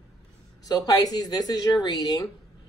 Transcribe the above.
So Pisces, this is your reading.